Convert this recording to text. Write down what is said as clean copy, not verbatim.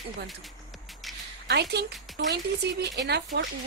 Ubuntu. I think 20 GB enough for